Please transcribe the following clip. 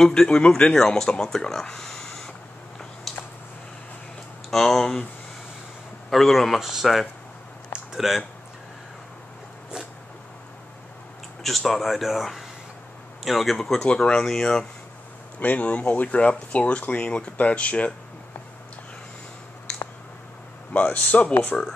We moved in here almost a month ago now. I really don't have much to say today. Just thought I'd, you know, give a quick look around the main room. Holy crap, the floor is clean. Look at that shit. My subwoofer.